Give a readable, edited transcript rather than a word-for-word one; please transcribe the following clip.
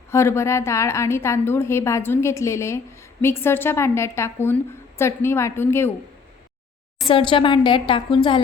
हरभरा डाळ आणि तांदूळ हे भाजून घेतलेले मिक्सरच्या भांड्यात टाकून चटणी वाटून घेऊ. मिक्सरच्या भांड्यात टाकून झाल्या.